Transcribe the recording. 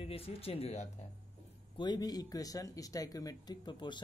Ratio change हो जाता है। कोई भी equation stoichiometric proportion.